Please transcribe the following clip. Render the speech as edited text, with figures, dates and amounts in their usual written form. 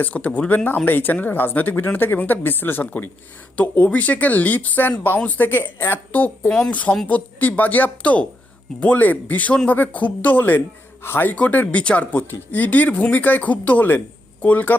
করতে ভুলবেন না। আমরা এই চ্যানেলে রাজনৈতিক ভিডিও থেকে এবং তার বিশ্লেষণ করি। তো অভিষেকের lips and bounds থেকে এত কম সম্পত্তি বাজেয়াপ্ত বলে ভীষণভাবে ক্ষুব্ধ হলেন হাইকোর্টের বিচারপতি। ইডির ভূমিকায় ক্ষুব্ধ হলেন কলকাতা।